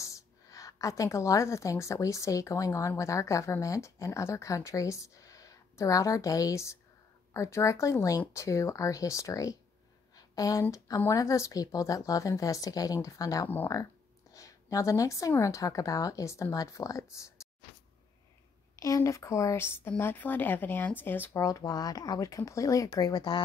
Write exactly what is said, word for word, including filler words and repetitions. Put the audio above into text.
I think a lot of the things that we see going on with our government and other countries throughout our days are directly linked to our history. And I'm one of those people that love investigating to find out more. Now, the next thing we're gonna talk about is the mud floods. And of course, the mud flood evidence is worldwide. I would completely agree with that.